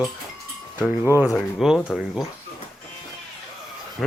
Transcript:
돌고 돌고 돌고.